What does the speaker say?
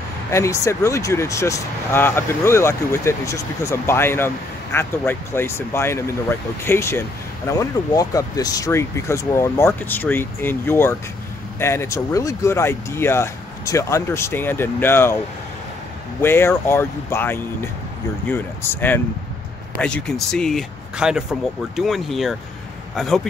And he said, really, Judah, it's just, I've been really lucky with it. And it's just because I'm buying them at the right place and buying them in the right location. And I wanted to walk up this street because we're on Market Street in York, and it's a really good idea to understand and know where are you buying your units. And as you can see, kind of from what we're doing here, I'm hoping